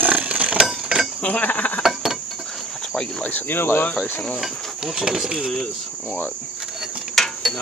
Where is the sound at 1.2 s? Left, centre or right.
Left.